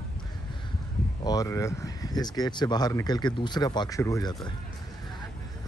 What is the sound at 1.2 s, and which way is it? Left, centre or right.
Speech, centre.